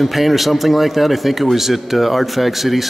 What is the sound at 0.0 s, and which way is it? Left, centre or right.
Speech, centre.